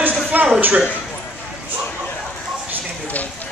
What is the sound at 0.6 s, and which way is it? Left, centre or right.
Speech, right.